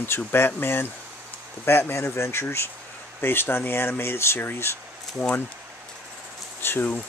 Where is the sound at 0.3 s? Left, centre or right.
Left.